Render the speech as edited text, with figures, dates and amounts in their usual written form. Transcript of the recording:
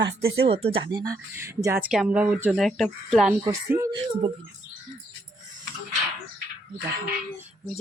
আসতেছে, ও তো জানে না যে আজকে আমরা ওর জন্য একটা প্ল্যান করছি। বলবি না। ওই দেখো, ওই যে।